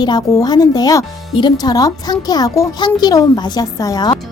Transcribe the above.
라고 하는데요. 이름처럼 상쾌하고 향기로운 맛이었어요.